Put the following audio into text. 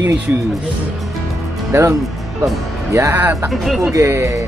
Shoes. Ganon, Tom. Yan, takbo pugi.